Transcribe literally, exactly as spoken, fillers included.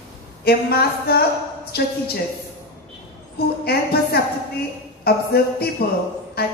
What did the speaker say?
A master strategist who imperceptibly observed people and